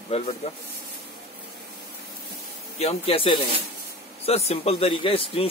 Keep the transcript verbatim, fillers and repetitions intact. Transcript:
Velvet का कि हम कैसे लें। सर सिंपल तरीका है, स्क्रीन।